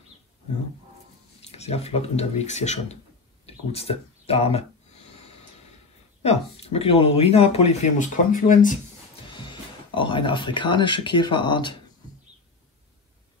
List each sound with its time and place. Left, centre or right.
1.4 s speech: left
6.2 s speech: left
9.3 s speech: centre